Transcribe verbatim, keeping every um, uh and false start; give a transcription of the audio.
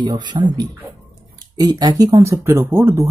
Option B. এই একই কনসেপ্টের ওপর দু।